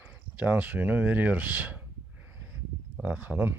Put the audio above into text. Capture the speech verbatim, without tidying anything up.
Can suyunu veriyoruz. Bakalım.